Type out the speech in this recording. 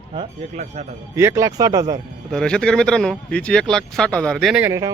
1,60,000. 1,60,000. तर शेतकरी मित्रांनो, हिची 1,60,000. देणे का नाही?